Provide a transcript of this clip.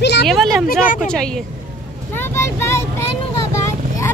ये वाले हमजा आपको चाहिए? मैं पहनूंगा।